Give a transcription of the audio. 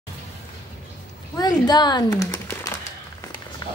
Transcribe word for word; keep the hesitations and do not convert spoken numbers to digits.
Well done.